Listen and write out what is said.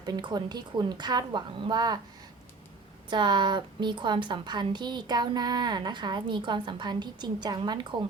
เป็นคนที่คุณคาดหวังว่า จะมีความสัมพันธ์ที่ก้าวหน้านะคะ มีความสัมพันธ์ที่จริงจังมั่นคง